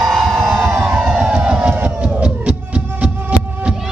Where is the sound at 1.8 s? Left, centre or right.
Right.